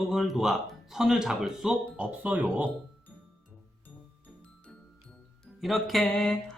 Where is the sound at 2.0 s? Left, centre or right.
Centre.